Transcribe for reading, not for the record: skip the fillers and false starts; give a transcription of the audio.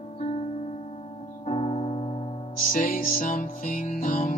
Say something, I'm